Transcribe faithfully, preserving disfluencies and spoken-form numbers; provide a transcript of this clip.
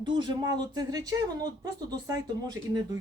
Дуже мало цих речей, воно просто до сайту може і не дойти.